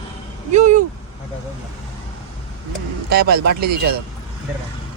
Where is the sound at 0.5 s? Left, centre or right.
Right.